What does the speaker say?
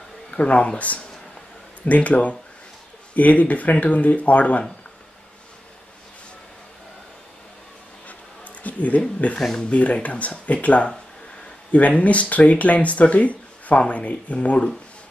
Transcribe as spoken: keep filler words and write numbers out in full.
ఇక్కడ రాంబస్. దీంట్లో ఏది డిఫరెంట్గా ఉంది? ఆడ్ వన్, ఇది different, B right answer. ఎట్లా? ఇవన్నీ స్ట్రైట్ లైన్స్ తోటి ఫామ్ అయినాయి ఈ మూడు.